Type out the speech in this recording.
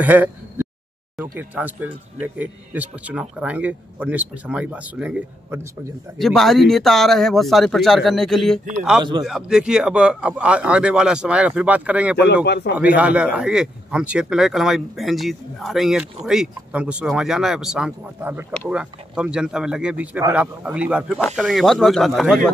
है के ट्रांसपेरेंट लेके निष्पक्ष चुनाव कराएंगे और निष्पक्ष हमारी बात सुनेंगे और निष्पक्ष जनता के। जी बाहरी नेता आ रहे हैं बहुत सारे प्रचार करने के लिए। अब देखिए, अब आने वाला समय आएगा, फिर बात करेंगे अपन लोग। अभी हाल आएंगे, हम क्षेत्र में लगे, कल हमारी बहन जी आ रही है थोड़ी, तो हमको सुबह वहाँ जाना है, फिर शाम को वहाँ तारबट का प्रोग्राम, तो हम जनता में लगे बीच में, फिर आप अगली बार फिर बात करेंगे। बहुत बहुत धन्यवाद।